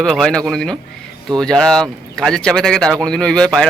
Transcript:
হয় না কোনোদিনও। তো যারা কাজের চাপে থাকে তারা কোনোদিনও ওইভাবে পায়রা।